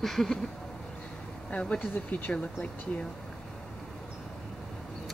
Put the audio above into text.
What does the future look like to you?